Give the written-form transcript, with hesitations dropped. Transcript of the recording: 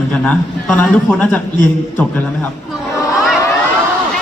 มือนกันนะ ตอนนั้นทุกคนน่าจะเรียนจบกันแล้วไหมครับ?